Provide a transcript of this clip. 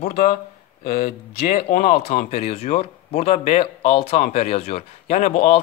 Burada C 16 amper yazıyor. Burada B 6 amper yazıyor. Yani bu 6